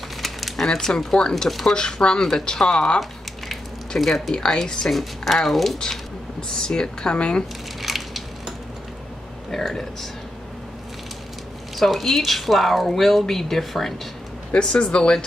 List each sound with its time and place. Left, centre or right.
0.2 s a sound: centre
0.7 s speech: centre
4.0 s speech: centre
6.5 s speech: centre
7.8 s crushing: centre
9.5 s speech: centre
11.7 s speech: centre
14.6 s speech: left